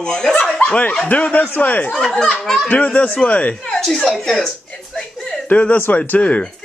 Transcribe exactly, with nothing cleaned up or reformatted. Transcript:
That's like, Wait, do it this way. Do it this way. She's like this. It's like this. Do it this way too.